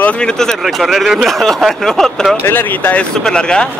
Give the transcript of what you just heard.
2 minutos en recorrer de un lado al otro. Es larguita, es súper larga.